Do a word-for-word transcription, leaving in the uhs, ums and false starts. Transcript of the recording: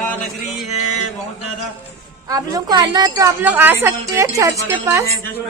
लग रही है बहुत ज्यादा। आप लोग को आना है तो आप लोग आ सकते हैं चर्च के पास।